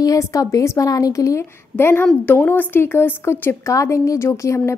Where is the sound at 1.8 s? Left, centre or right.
Left.